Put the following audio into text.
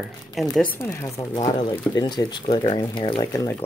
And this one has a lot of like vintage glitter in here, like in the